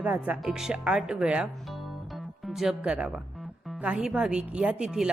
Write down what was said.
108 वेळा जप करावा. काही भाविक या तिथीला.